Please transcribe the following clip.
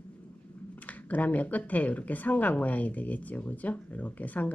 그러면 끝에 이렇게 삼각 모양이 되겠죠. 그죠? 이렇게 삼각.